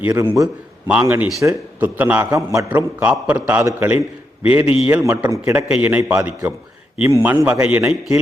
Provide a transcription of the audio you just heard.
இரும்பு, மாங்கனீசு, துத்தநாகம் மற்றும் காப்பர் தாதுக்களின் வேதியியல் மற்றும் கிடக்கையினை பாதிக்கும். இம்மண் வகையினை.